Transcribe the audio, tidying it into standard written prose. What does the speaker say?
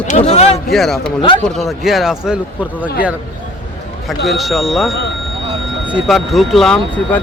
লুৎফর চাচা গিয়ার আছে, আমার লুৎফর চাচা গিয়ার আছে, লুৎফর চাচা গিয়ার থাকবে ইনশাল্লাহ। চিপার ঢুকলাম, চিপার।